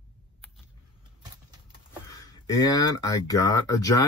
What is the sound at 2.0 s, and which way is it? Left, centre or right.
Speech, centre.